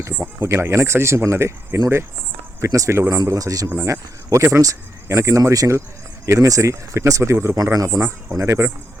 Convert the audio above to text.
இருப்போம். ஓகேங்களா? எனக்கு சஜஷன் பண்ணதே என்னுடைய ஃபிட்னஸ் ஃபீல்டில் உள்ள நண்பர்கள் தான் சஜஷன் பண்ணாங்க. ஓகே ஃப்ரெண்ட்ஸ், எனக்கு இந்த மாதிரி விஷயங்கள் எதுவுமே சரி, ஃபிட்னஸ் பற்றி ஒருத்தர் பண்ணுறாங்க அப்படின்னா அவங்க நிறைய பேர்.